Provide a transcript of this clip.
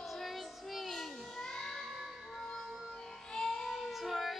Towards me. Towards.